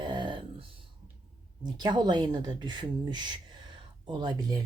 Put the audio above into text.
Nikah olayını da düşünmüş olabilir.